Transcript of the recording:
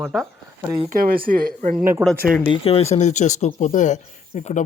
మరి ఈకేవైసీ వెంటనే కూడా చేయండి. ఈకేవైసీ అనేది చేసుకోకపోతే మీకు డబ్బు.